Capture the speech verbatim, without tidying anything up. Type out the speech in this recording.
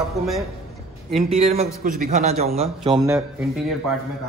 आपको मैं इंटीरियर में कुछ दिखाना चाहूँगा जो हमने इंटीरियर पार्ट में।